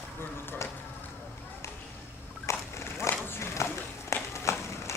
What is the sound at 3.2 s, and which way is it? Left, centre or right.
Run, left.